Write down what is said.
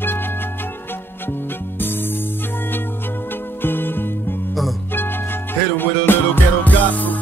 Hit 'em with a little ghetto gospel.